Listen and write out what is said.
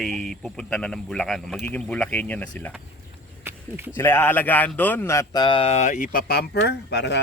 Pupunta na ng Bulacan. Magiging Bulakenyo na sila. Sila ay aalagaan doon at ipapamper para.